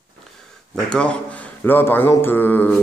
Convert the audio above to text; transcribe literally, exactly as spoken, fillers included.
D'accord? Là, par exemple, euh,